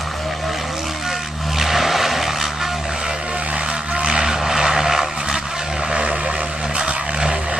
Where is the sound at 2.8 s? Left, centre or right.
Right.